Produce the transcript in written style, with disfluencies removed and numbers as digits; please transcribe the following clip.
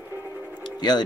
Yeah, they